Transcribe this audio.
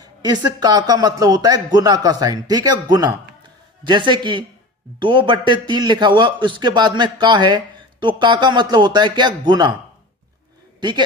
इस का का मतलब होता है गुना का साइन, ठीक है, गुना। जैसे कि 2/3 लिखा हुआ, उसके बाद में का है, तो का का मतलब होता है क्या, गुना, ठीक है।